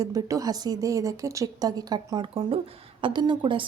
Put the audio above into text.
ಬಿಟ್ಟು ಹಸಿದೆ ಇದಕ್ಕೆ ಚಿಕ್ಕದಾಗಿ ಕಟ್ ಮಾಡಿಕೊಂಡು ಅದನ್ನು ಕೂಡ.